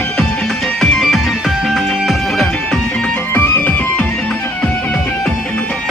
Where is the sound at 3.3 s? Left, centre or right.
Left.